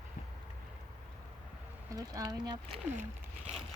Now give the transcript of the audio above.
Aloş abin yaptın mı?